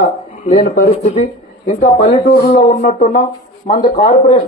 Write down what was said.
లేని పరిస్థితి. ఇంకా పల్లెటూరులో ఉన్నట్టున్నాం. మనది కార్పొరేషన్.